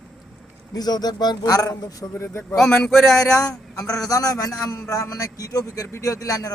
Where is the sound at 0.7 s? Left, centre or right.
Left.